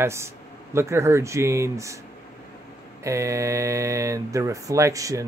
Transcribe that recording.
Look at her jeans and the reflection.